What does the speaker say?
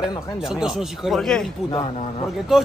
Gente, son todos unos hijos de mil puta. No. Porque todos.